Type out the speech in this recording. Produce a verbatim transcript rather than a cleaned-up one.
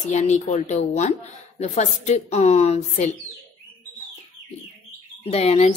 N equal to one, the first uh, cell, the energy.